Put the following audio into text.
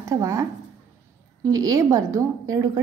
ಅಥವಾ ಹಿಂಗೆ ಎ ಬರೆದು ಎರಡು ಕಡೆ.